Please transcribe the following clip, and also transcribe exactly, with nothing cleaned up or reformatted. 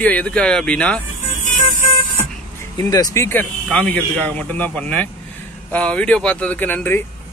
Video எதுக்காக அப்படின்னா இந்த ஸ்பீக்கர் காமிக்கிறதுக்காக மட்டும்தான் பண்ணேன். வீடியோ பார்த்ததுக்கு நன்றி.